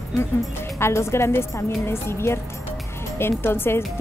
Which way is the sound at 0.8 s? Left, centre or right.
Left.